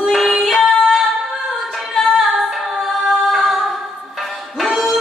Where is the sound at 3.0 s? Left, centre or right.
Centre.